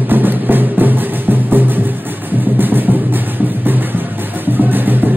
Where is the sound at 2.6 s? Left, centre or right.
Right.